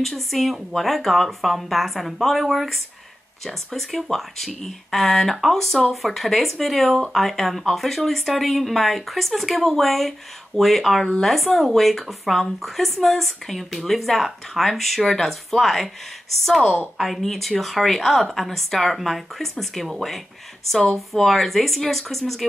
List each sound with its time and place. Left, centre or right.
0.0 s speech: centre